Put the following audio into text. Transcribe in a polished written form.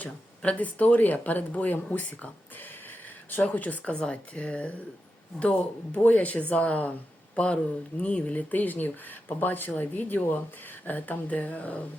Предісторія перед боєм Усіка. Що я хочу сказати? До боя ще за пару днів або тижнів побачила відео, там, де